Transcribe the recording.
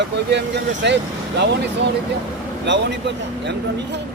કોઈ બી એમ કેમ કે સાહેબ, લાવો ની 100 રૂપિયા, લાવો ની 50, એમ તો નહીં થાય.